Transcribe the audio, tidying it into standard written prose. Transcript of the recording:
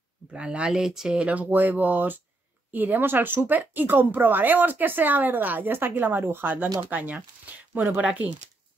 En plan, la leche, los huevos. Iremos al súper y comprobaremos que sea verdad. Ya está aquí la Maruja dando caña. Bueno, por aquí.